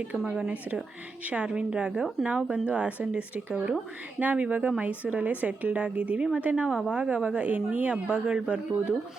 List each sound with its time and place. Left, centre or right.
0.3 s a woman's voice: centre
6.7 s speech: centre
6.9 s a woman's voice: right